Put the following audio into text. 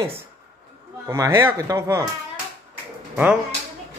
Pro Marreco? Então vamos. Vamos?